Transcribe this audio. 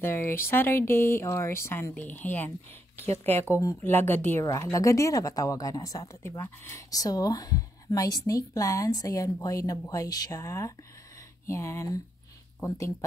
Saturday or Sunday. Ayan. Cute kaya kung lagadira. Lagadira ba tawagan na sa ato, diba? So, my snake plants, ayan, buhay na buhay siya. Ayan. Kunting